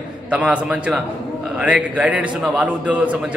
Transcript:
తమ సంబంధించిన అనేక గ్రాడ్యుయేట్స్ ఉన్న వాళ్ళ ఉద్యోగాలకు సంబంధించిన.